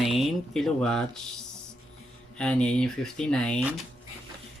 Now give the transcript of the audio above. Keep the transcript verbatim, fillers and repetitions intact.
Kilowatts. Ayan, yan yung fifty-nine.